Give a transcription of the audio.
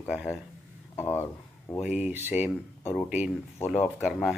का है और वही same routine follow up करना है।